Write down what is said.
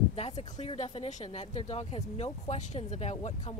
That's a clear definition that their dog has no questions about what come.